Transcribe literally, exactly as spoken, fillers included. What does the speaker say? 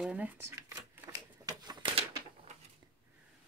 In it.